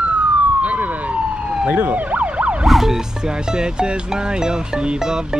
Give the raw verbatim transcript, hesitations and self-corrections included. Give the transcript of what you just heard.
Nagrywaj. Nagrywa. Wszyscy na świecie znają śliwowice.